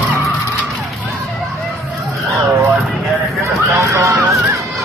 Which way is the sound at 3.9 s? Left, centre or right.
Right.